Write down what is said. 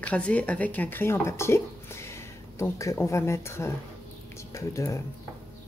Écraser avec un crayon à papier. Donc on va mettre un petit peu de...